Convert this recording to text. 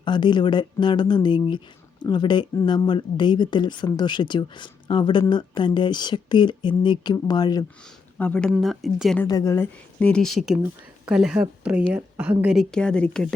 അതിലൂടെ നടന്നു നീങ്ങി. അവിടെ നമ്മൾ ദൈവത്തിൽ സന്തോഷിച്ചു. അവിടുന്ന് തന്റെ ശക്തിയിൽ എന്നേക്കും വാഴും. അവിടുന്ന് ജനതകളെ നിരീക്ഷിക്കുന്നു. കലഹപ്രിയർ അഹങ്കരിക്കാതിരിക്കട്ടെ.